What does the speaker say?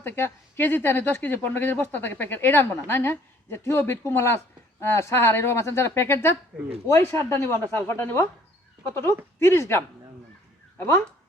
থেকে কেজিতে আনি 10 কেজি 15 কেজির বস্তা থেকে প্যাকেট, এটা আনবো না, না না যে থিওভিট কুমলাস সাহার এরকম আছেন যারা প্যাকেট জাত, ওই সারটা নিবো আমরা, সালফারটা নিবো কতটুকু 30 গ্রাম এবং।